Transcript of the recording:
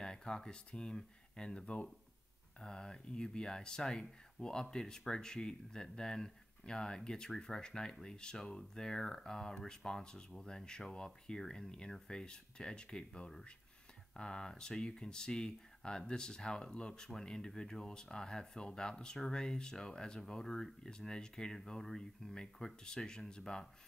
Caucus team and the VoteUBI site will update a spreadsheet that then gets refreshed nightly, so their responses will then show up here in the interface to educate voters. So you can see this is how it looks when individuals have filled out the survey. So as a voter, as an educated voter, you can make quick decisions about